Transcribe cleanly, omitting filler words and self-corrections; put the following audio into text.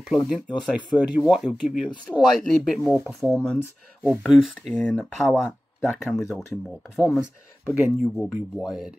Plugged in, it'll say 30 watt. It'll give you a slightly bit more performance or boost in power that can result in more performance. But again, you will be wired.